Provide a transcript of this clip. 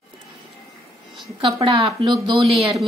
कपड़ा आप लोग दो लेयर में।